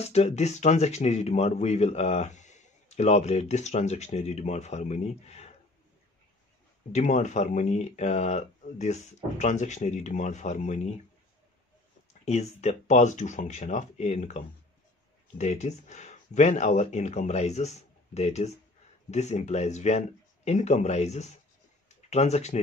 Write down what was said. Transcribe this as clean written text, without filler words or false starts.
This transactionary demand, we will elaborate this transactionary demand for money. Demand for money, this transactionary demand for money is the positive function of income. That is, when our income rises, that is, this implies when income rises, transactionary